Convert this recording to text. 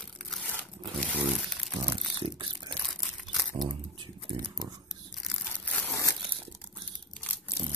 Cowboys, 6 packages. 1, 2, 3, 4, 5, 6.